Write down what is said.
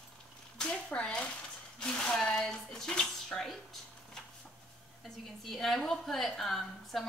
Different because it's just striped, as you can see. And I will put somewhere